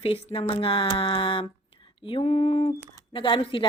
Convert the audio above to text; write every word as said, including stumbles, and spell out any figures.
Feast ng mga yung nag-ano sila.